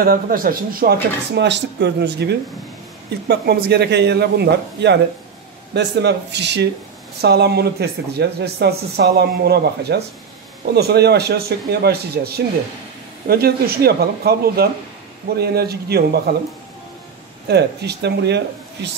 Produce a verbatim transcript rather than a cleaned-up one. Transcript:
Evet arkadaşlar, şimdi şu arka kısmı açtık gördüğünüz gibi. İlk bakmamız gereken yerler bunlar. Yani besleme fişi sağlam mı onu test edeceğiz. Rezistansı sağlam mı ona bakacağız. Ondan sonra yavaş yavaş sökmeye başlayacağız. Şimdi öncelikle şunu yapalım. Kablodan buraya enerji gidiyor mu bakalım. Evet, fişten buraya fiş.